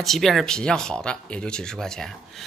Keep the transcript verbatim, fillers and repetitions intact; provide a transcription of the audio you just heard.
即便是品相好的，也就几十块钱。